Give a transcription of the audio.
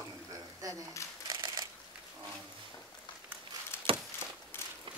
네네.